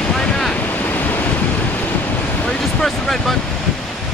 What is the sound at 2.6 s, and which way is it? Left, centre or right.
Speech, centre.